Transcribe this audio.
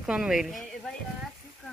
Secando ele. É, vai secando.